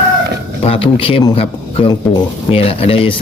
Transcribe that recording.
ปลาทูเค็มครับ เครื่องปรุงนี่แหละได้